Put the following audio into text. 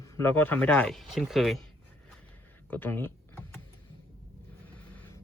เราก็ทำไม่ได้ เช่นเคย กดตรงนี้